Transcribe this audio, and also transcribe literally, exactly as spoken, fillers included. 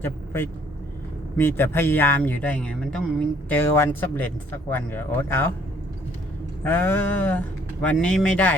จะไป มีแต่พยายามอยู่ได้ไง มันต้องเจอวันสำเร็จสักวันก็อดเอา เออ วันนี้ไม่ได้